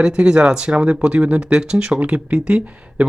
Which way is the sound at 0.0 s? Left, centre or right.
Right.